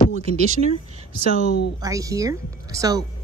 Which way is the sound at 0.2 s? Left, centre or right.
Right.